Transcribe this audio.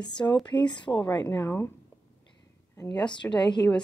So peaceful right now. And yesterday he was